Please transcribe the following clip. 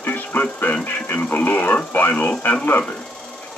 Split bench in velour, vinyl, and leather.